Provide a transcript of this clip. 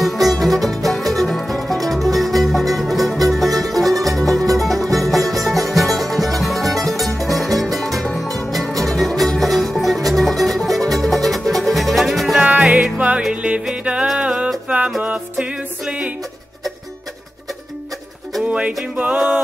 In the night while you live it up, I'm off to sleep. Waging war.